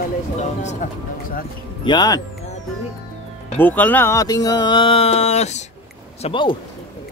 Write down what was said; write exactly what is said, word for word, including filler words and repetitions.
Yan. Bukal na ang ating uh, sabaw.